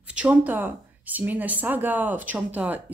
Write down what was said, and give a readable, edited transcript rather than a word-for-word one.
В чем-то семейная сага, в чем-то.